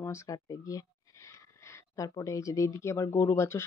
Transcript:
মাছ কাটতে গিয়ে। তারপরে এই যে এইদিকে আবার গরু বাছুর।